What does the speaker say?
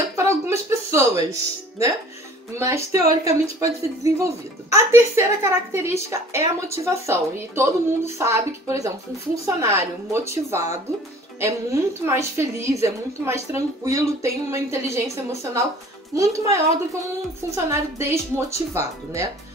Para algumas pessoas, né? Mas teoricamente pode ser desenvolvido. A terceira característica é a motivação. E todo mundo sabe que, por exemplo, um funcionário motivado é muito mais feliz, é muito mais tranquilo, tem uma inteligência emocional muito maior do que um funcionário desmotivado, né?